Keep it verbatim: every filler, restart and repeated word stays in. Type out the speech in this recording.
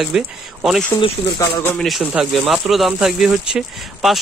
থাকবে, অনেক সুন্দর সুন্দর কালার কম্বিনেশন থাকবে। মাত্র দাম থাকবে হচ্ছে পাঁচশো।